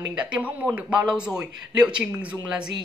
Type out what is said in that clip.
Mình đã tiêm hormone được bao lâu rồi, liệu trình mình dùng là gì.